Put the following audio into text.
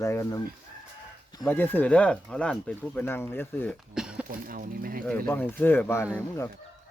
ได้กันนะ ว่าจะซื้อเด้อเอาล้านเป็นผู้ไปนั่งจะซื้อ อ๋อคนเอานี่ไม่ให้ เออบ่ ซื้อเลย ให้ซื้อบ้านนี่มันก็